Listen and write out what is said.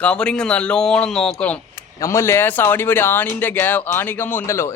Covering നല്ലോണം നോക്കണം. നമ്മൾ ലേസ് അവിടെ ഇവിടെ ആണിന്റെ ആണികമ്മ ഉണ്ടല്ലോ.